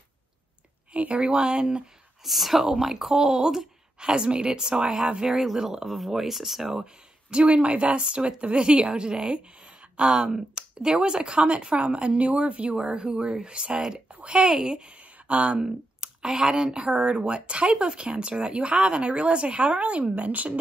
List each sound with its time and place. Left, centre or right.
0.9 s speech: right
1.3 s speech: right
2.2 s speech: centre
5.9 s speech: centre
6.8 s speech: right
12.7 s speech: centre
13.9 s a sound: right
14.4 s speech: centre
15.2 s speech: right
15.6 s speech: right